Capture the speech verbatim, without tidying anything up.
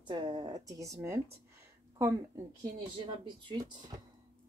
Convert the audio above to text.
تجزممت. Comme كيني j'ai l'habitude.